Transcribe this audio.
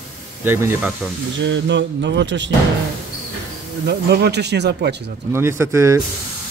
Jakby nie patrząc. Gdzie nowocześnie zapłaci za to. No niestety.